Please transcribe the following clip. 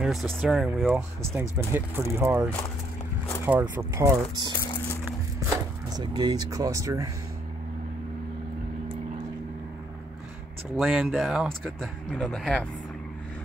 Here's the steering wheel. This thing's been hit pretty hard for parts. It's a gauge cluster. It's a Landau. It's got the, you know, the half